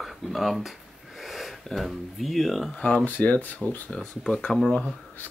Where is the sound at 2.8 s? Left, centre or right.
Left.